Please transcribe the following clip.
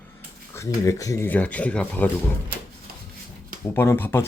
큰일이네, 큰일이야. 추리가 아파가지고. 오빠는 바빠.